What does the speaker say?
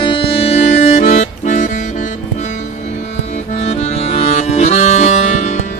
(no speech)